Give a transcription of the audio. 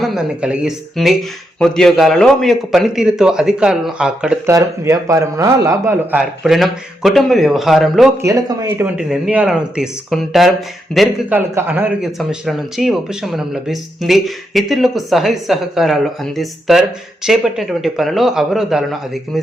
ఆనందాన్ని కలిగిస్తుంది. ఉద్యోగాలలో మీ యొక్క పనితీరుతో అధికారులను ఆకడతారు. వ్యాపారమున లాభాలు ఏర్పడడం. కుటుంబ వ్యవహారంలో కీలకమైనటువంటి నిర్ణయాలను తీసుకుంటారు. దీర్ఘకాలిక అనారోగ్య సమస్యల నుంచి ఉపశమనం లభిస్తుంది. ఇతరులకు సహాయ సహకారాలు అందిస్తారు. చేపట్టినటువంటి పనిలో అవరోధాలను అధిగమిస్తారు.